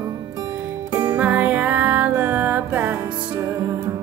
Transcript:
In my alabaster.